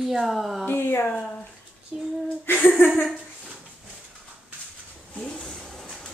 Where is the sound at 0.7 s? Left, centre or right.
Left.